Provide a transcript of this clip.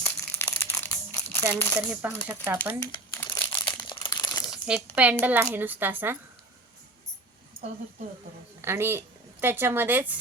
त्यानंतर हे पाहू शकता आपण, हे एक पॅन्डल आहे नुसता असा आणि त्याच्यामध्येच.